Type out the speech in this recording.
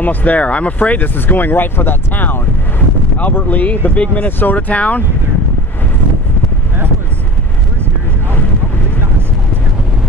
Almost there. I'm afraid this is going right for that town. Albert Lea, the big Minnesota town. That was really scary. Albert Lea's not a small town.